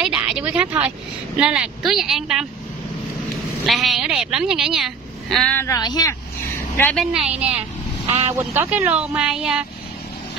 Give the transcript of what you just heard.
Lấy đại cho quý khách thôi, nên là cứ an tâm là hàng nó đẹp lắm nha cả nhà. Rồi ha. Rồi bên này nè, Quỳnh có cái lô mai.